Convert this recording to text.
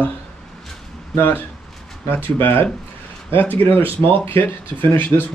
Not too bad. I have to get another small kit to finish this